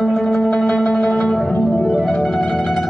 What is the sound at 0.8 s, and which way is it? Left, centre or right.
Music, centre.